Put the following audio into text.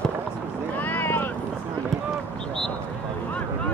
It's not making.